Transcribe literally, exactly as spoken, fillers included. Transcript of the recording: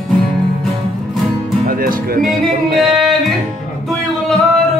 Hadi aşkım. Benim bir duygularım.